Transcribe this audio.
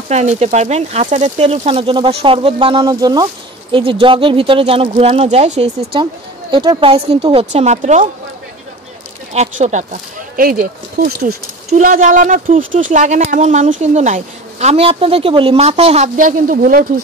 আপনারা নিতে পারবেন। আচারের তেল উঠানোর জন্য বা শরবত বানানোর জন্য এই যে জগের ভিতরে যেন ঘোরানো যায় সেই সিস্টেম। এটার প্রাইস কিন্তু হচ্ছে মাত্র 100 টাকা। এই যে ঠুস ঠুস চুলা জ্বালানো ঠুস ঠুস লাগে না এমন মানুষ কিন্তু নাই। আমি আপনাদেরকে বলি, মাথায় হাত দেওয়া কিন্তু ভুলেও ঠুস।